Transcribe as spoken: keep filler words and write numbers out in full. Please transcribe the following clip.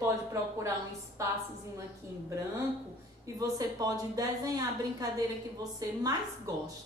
Pode procurar um espaçozinho aqui em branco e você pode desenhar a brincadeira que você mais gosta.